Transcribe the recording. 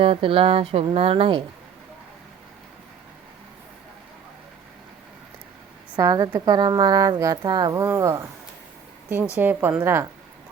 तुला शोभणार नाही. सार्थ तुकाराम महाराज गाथा अभंग 315.